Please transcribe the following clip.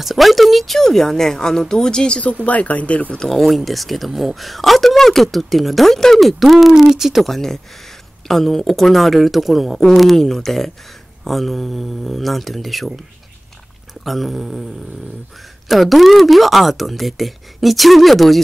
割と日曜日はね、同人誌即売会に出ることが多いんですけども、アートマーケットっていうのは大体ね、土日とかね、行われるところが多いので、なんて言うんでしょう。だから土曜日はアートに出て、日曜日は同人